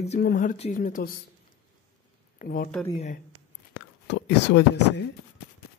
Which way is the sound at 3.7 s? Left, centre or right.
Left.